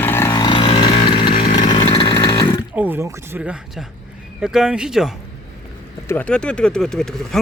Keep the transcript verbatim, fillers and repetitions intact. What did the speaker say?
어우, 너무 크죠 소리가. 자, 약간 휘죠. 아, 뜨거 뜨거 뜨거 뜨거 뜨거 뜨거 뜨거.